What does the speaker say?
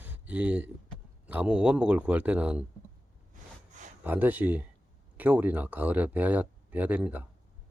이 나무 원목을 구할 때는 반드시 겨울이나 가을에 베야 됩니다.